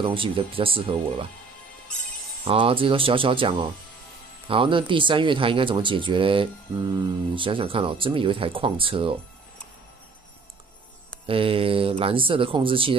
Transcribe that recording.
东西比较适合我了吧。好，这些都小小奖哦。好，那第三月台应该怎么解决嘞？想想看哦，这边有一台矿车哦。蓝色的控制器。